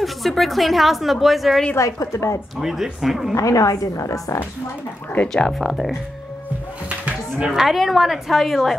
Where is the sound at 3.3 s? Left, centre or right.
Left.